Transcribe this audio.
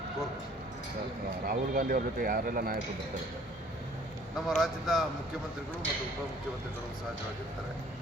ಕೋರ್ತೀನಿ. Sir, Rahul Gandhi ಅವ್ರ ಜೊತೆ ಯಾರೆಲ್ಲ ನಾಯಕರು ಬರ್ತಾರೆ ಸರ್? ನಮ್ಮ ರಾಜ್ಯದ ಮುಖ್ಯಮಂತ್ರಿಗಳು ಮತ್ತು ಉಪಮುಖ್ಯಮಂತ್ರಿಗಳು ಸಹಜವಾಗಿರ್ತಾರೆ.